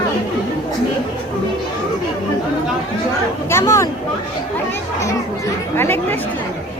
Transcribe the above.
কেমন? অনেক টেস্টি।